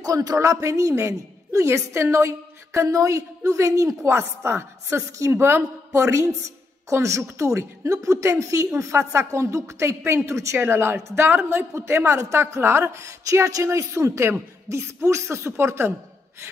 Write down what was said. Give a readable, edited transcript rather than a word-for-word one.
Controla pe nimeni. Nu este noi, că noi nu venim cu asta să schimbăm părinți, conjuncturi. Nu putem fi în fața conductei pentru celălalt, dar noi putem arăta clar ceea ce noi suntem dispuși să suportăm.